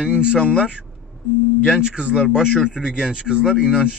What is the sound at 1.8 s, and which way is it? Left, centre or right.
Speech, right.